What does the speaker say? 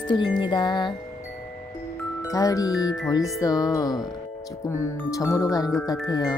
스토리입니다. 가을이 벌써 조금 저물어 가는 것 같아요.